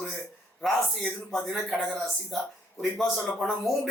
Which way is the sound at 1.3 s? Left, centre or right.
Centre.